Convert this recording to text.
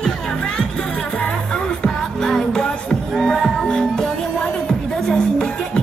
On the spotlight, watch me grow. 여기 와게 더 자신 있게.